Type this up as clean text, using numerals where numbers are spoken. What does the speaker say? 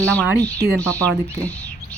ಎಲ್ಲ ಮಾಡಿ ಇಟ್ಟಿದ್ದೇನೆ ಪಾಪ ಅದಕ್ಕೆ.